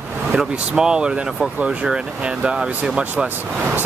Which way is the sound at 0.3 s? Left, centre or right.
Centre.